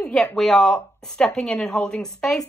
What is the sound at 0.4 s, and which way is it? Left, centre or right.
Speech, centre.